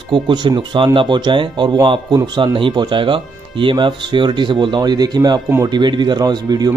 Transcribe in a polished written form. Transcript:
को कुछ नुकसान ना पहुंचाएं और वो आपको नुकसान नहीं पहुंचाएगा, ये मैं श्योरिटी से बोलता हूँ। और ये देखिए मैं आपको मोटिवेट भी कर रहा हूँ इस वीडियो में।